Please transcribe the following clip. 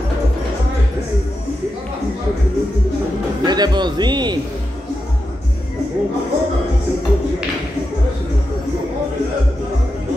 Ele é bonzinho?